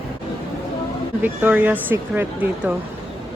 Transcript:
Victoria's Secret dito.